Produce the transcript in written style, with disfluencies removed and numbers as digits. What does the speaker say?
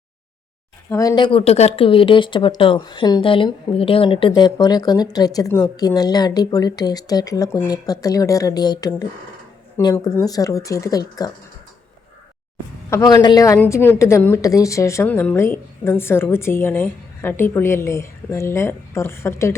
അപ്പോൾ എന്റെ കൂട്ടുകാർക്ക് വീഡിയോ ഇഷ്ടപ്പെട്ടോ? എന്തായാലും വീഡിയോ കണ്ടിട്ട് ഇതേപോലെയൊക്കെ ഒന്ന് ട്രൈ ചെയ്ത് നോക്കി. നല്ല അടിപൊളി ടേസ്റ്റായിട്ടുള്ള കുഞ്ഞിപ്പത്തൽ ഇവിടെ റെഡി ആയിട്ടുണ്ട്. ഇനി നമുക്കിതൊന്ന് സെർവ് ചെയ്ത് കഴിക്കാം. അപ്പോൾ കണ്ടല്ലോ, 5 മിനിറ്റ് ദമ്മിട്ടതിന് ശേഷം നമ്മൾ ഇതൊന്ന് സെർവ് ചെയ്യണേ. അടിപൊളിയല്ലേ? നല്ല പെർഫെക്റ്റായിട്ട്.